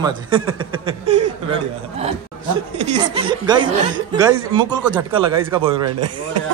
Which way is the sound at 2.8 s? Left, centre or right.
Centre.